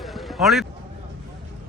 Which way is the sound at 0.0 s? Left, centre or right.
Centre.